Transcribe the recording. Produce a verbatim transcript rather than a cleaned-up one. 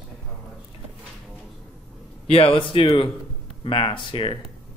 Yeah, let's do mass here.